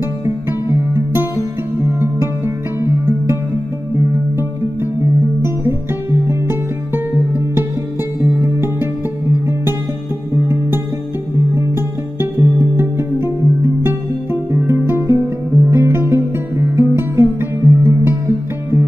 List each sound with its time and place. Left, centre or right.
0.2 s music: right
3.9 s music: right
11.5 s music: right